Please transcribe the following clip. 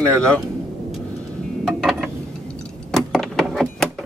There though.